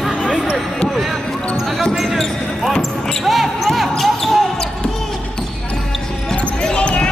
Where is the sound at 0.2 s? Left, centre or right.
Left.